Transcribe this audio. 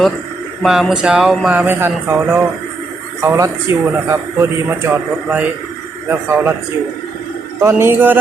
รถมาเมื่อเช้ามาไม่ทันเขาแล้ว เขาลัดคิวนะครับพอดีมาจอดรถไว้แล้วเขาลัดคิว ตอนนี้ก็